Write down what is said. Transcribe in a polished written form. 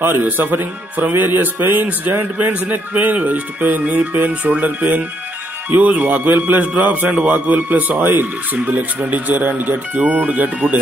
Are you suffering from various pains, joint pains, neck pain, waist pain, knee pain, shoulder pain? Use Walkwell Plus drops and Walkwell Plus oil. Simple expenditure and get cured, get good.